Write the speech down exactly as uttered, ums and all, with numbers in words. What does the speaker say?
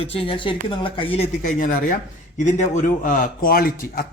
വെച്ച് കഴിഞ്ഞാൽ ശരിക്കും നിങ്ങളെ കയ്യിലെത്തിക്കഴിഞ്ഞാൽ അറിയാം ഇതിന്റെ ഒരു ക്വാളിറ്റി.